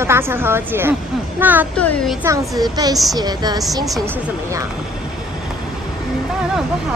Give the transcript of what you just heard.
达成和解。那对于这样子被写的心情是怎么样？当然都很不好。